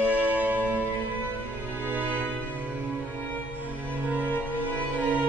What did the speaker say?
(no speech)